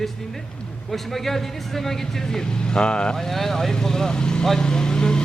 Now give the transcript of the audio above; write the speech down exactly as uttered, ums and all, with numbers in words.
Geçtiğinde başıma geldiğinde siz hemen geçeceğiniz yerine. Ha. Aynen aynen, ayıp olur ha. Hadi.